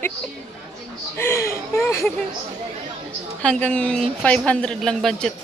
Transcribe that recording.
Hanggang 500 lang budget.